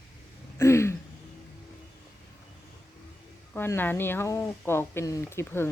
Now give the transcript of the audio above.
ก่อนหน้านี้เรากรอกเป็นขี้ผึ้ง